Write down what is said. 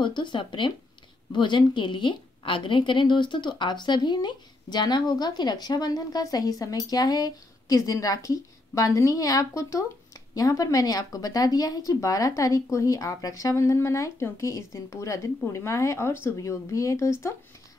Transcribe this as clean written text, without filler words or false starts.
हो तो सप्रेम भोजन के लिए आग्रह करें दोस्तों। तो आप सभी ने जाना होगा कि रक्षाबंधन का सही समय क्या है, किस दिन राखी बांधनी है आपको। तो यहाँ पर मैंने आपको बता दिया है कि 12 तारीख को ही आप रक्षाबंधन मनाएं, क्योंकि इस दिन पूरा दिन पूर्णिमा है और शुभ योग भी है दोस्तों।